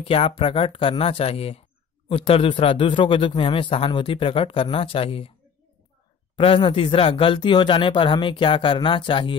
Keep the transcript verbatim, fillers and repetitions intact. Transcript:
क्या प्रकट करना चाहिए? उत्तर दूसरा, दूसरों के दुख में हमें सहानुभूति प्रकट करना चाहिए। प्रश्न तीसरा, गलती हो जाने पर हमें क्या करना चाहिए?